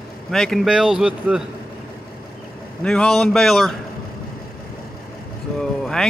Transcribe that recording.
Making bales with the New Holland baler. So hang